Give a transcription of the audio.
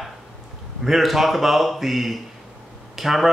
I'm here to talk about the camera